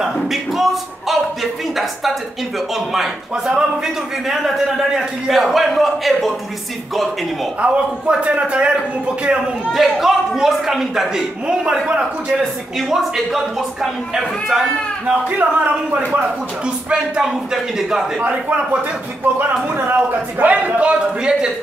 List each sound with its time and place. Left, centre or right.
0.0 s a sound: centre
2.7 s a man's voice: centre
7.6 s a man's voice: centre
9.7 s a man's voice: centre
15.0 s a man's voice: right
16.1 s speech: centre
18.2 s a man's voice: right
19.3 s speech: right
20.6 s speech: right